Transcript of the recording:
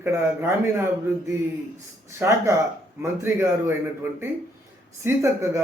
ఇక్కడ గ్రామీణాభివృద్ధి శాఖ మంత్రి గారు అయినటువంటి సీతక్క గారు.